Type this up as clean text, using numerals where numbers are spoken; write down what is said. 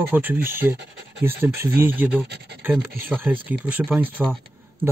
Oczywiście jestem przy wjeździe do Kępki Szlacheckiej. Proszę Państwa,